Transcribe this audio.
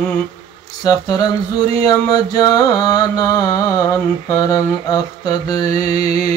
سخت رنځوري یم جانان پرنګ اخته دی.